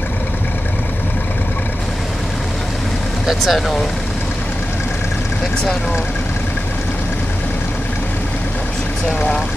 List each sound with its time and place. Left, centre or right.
3.3 s speech: centre